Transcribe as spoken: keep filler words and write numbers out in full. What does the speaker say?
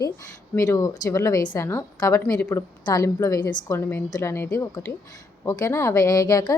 మీరు చివరిలో వేసాను కాబట్టి మీరు ఇప్పుడు తాలింపులో వేసేసుకోండి మెంతులు అనేది ఒకటి, ఓకేనా? అవి వేగాక.